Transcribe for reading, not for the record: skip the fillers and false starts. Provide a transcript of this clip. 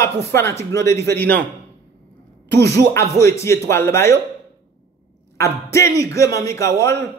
Pour fanatique Blondedy Ferdinand, toujours à voyer ti étoile ba yo, a dénigré Mami Carole.